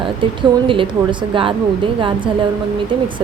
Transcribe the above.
ते ठेवून दिले, थोडंसं गार होऊ दे. गार झाल्यावर मग मी ते मिक्सर.